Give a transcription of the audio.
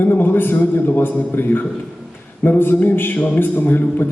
Ми не могли сьогодні до вас не приїхати. Ми розуміємо, що місто Могилів.